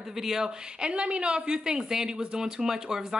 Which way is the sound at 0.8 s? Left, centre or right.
Right.